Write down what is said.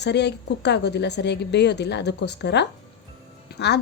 ಸರಿಯಾಗಿ ಕುಕ್ ಆಗೋದಿಲ್ಲ, ಸರಿಯಾಗಿ ಬೇಯೋದಿಲ್ಲ. ಅದಕ್ಕೋಸ್ಕರ.